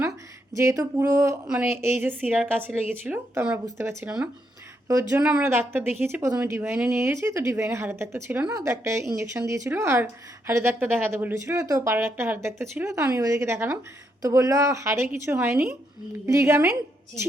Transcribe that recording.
না, যেহেতু পুরো মানে এই যে শিরার কাছে লেগেছিলো, তো আমরা বুঝতে পারছিলাম না। তো ওর জন্য আমরা ডাক্তার দেখিয়েছি। প্রথমে ডিভাইনে নিয়ে গেছি, তো ডিভাইনে হাড়ের ডাক্তার ছিল না, তো একটা ইঞ্জেকশন দিয়েছিল আর হাড়ের ডাক্তার দেখাতে বলেছিলো। তো পাড়ার একটা হাড়ের ডাক্তার ছিল, তো আমি ওদেরকে দেখালাম। তো বললো হাড়ে কিছু হয়নি, লিগামেন্ট।